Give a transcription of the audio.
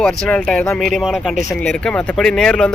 Original tyre தான், மீடியமான கண்டிஷனில் இருக்குது. மற்றபடி நேரில் வந்து.